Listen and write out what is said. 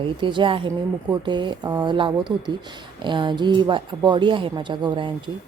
इथे जे आहे मी मुखवटे लावत होती. जी बॉडी आहे माझ्या गौरायांची.